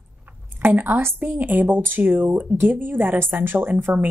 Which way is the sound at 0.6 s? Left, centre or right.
Right.